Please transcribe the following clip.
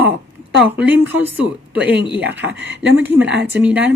ตอกลิ่มเข้าสู่ตัวเองอีกอะค่ะ แล้วบางทีมันอาจจะมีด้าน